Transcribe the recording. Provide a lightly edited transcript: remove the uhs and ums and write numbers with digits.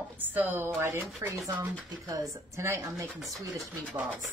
So I didn't freeze them because tonight I'm making Swedish meatballs.